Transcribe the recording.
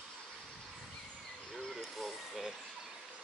Beautiful fish.